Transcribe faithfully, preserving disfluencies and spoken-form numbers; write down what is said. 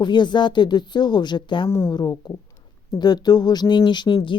Пов'язати до цього вже тему уроку. До того ж нинішні діти.